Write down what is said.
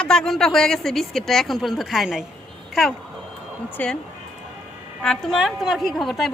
আধা ঘন্টা হয়ে গেছে, বিস্কিটটা এখন পর্যন্ত খায় নাই। খাও, বুঝছেন? আর তোমার কি খবর তাই?